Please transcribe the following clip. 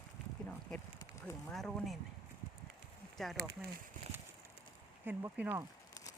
พี่น้องเห็ดผึ่งมาโรเนน จ้าดอกหนึ่ง เห็นบ่พี่น้อง